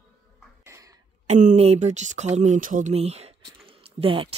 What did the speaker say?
A neighbor just called me and told me that